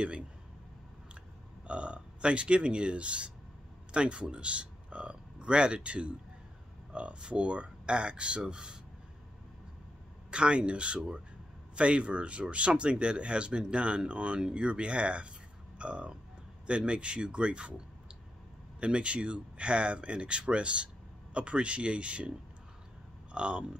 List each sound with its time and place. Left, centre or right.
1.7 s speech: right
10.3 s speech: centre
23.3 s speech: right